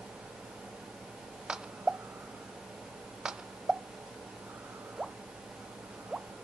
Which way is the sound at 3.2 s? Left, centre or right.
Centre.